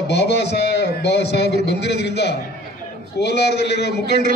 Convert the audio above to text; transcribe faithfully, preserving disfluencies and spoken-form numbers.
ಬಾಬಾ ಸಾಹೇಬ್ ಸಾಹೇಬರು ಬಂದಿರೋದ್ರಿಂದ ಕೋಲಾರದಲ್ಲಿರೋ ಮುಖಂಡರು.